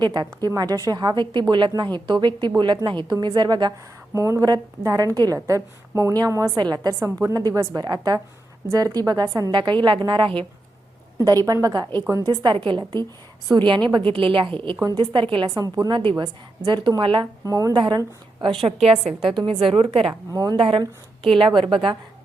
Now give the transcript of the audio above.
येतात की माझ्याशी हा व्यक्ती बोलत नाही, तो व्यक्ती बोलत नाही. तुम्ही जर बघा मौन व्रत धारण केलं तर मौनी अमावस्येला तर संपूर्ण दिवसभर, आता जर ती बघा संध्याकाळी लागणार आहे तरी पण बघा 29 तारखेला ती सूर्याने बघितलेली आहे. 29 तारखेला संपूर्ण दिवस जर तुम्हाला मौन धारण शक्य असेल तर तुम्ही जरूर करा. मौन धारण केल्यावर बघा.